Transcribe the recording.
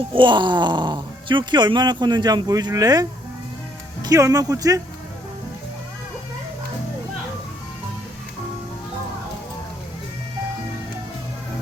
와, 지호 키 얼마나 컸는지 한번 보여줄래? 키 얼마나 컸지?